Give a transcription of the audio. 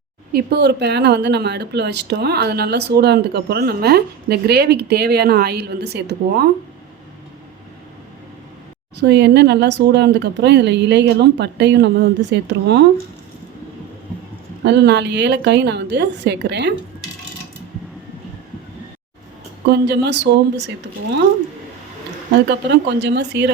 இப்போ ஒரு பேனை வந்து நம்ம அடுப்பில் வச்சிட்டோம். அது நல்லா சூடானதுக்கப்புறம் நம்ம இந்த கிரேவிக்கு தேவையான ஆயில் வந்து சேர்த்துக்குவோம். ஸோ எண்ணெய் நல்லா சூடானதுக்கப்புறம் இதில் இலைகளும் பட்டையும் நம்ம வந்து சேர்த்துருவோம். அதில் 4 ஏலக்காயும் நான் வந்து சேர்க்குறேன். கொஞ்சமாக சோம்பு சேர்த்துக்குவோம். அதுக்கப்புறம் கொஞ்சமாக சீரகம்.